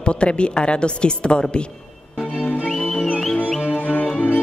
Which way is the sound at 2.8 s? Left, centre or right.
Left.